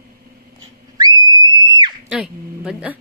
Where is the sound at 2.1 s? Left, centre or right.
Centre.